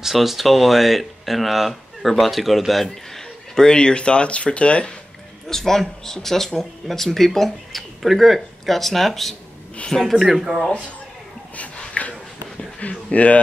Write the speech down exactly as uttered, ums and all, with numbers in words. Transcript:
So it's twelve oh eight, and uh, we're about to go to bed. Brady, your thoughts for today? It was fun, successful. Met some people. Pretty great. Got snaps. Feeling pretty good. Girls. Yeah.